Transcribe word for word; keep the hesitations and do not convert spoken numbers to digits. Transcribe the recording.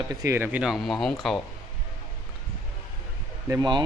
ไปซื้อนะพี่น้องหมอห้องเขา ได้หมอ